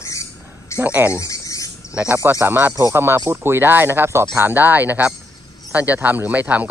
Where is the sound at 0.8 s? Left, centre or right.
Right.